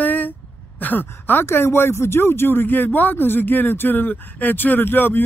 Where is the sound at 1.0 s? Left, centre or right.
Left.